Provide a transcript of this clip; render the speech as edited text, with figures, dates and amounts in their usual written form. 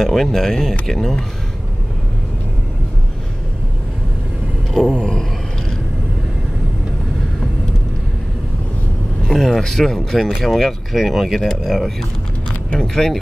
That window, yeah, it's getting on. Oh. No, I still haven't cleaned the camera. I'm going to have to clean it when I get out there, I reckon. I haven't cleaned it.